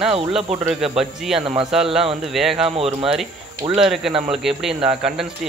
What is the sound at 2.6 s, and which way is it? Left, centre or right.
Speech, right.